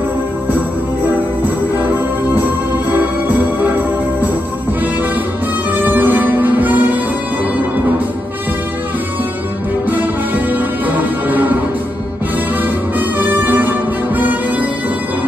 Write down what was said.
(no speech)